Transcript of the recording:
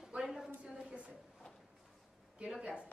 ¿Cuál es la función del GC? ¿Qué es lo que hace?